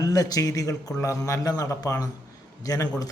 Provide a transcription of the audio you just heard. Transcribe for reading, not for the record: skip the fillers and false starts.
നല്ല ചെയ്തികൾക്കുള്ള നല്ല നടപ്പാണ് ജനം കൊടുത്തത്.